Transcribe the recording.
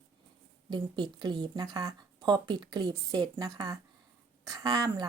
ดึงปิดกลีบนะคะ พอปิดกลีบเสร็จนะคะ ข้ามหลั